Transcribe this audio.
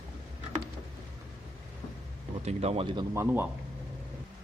Eu vou ter que dar uma lida no manual.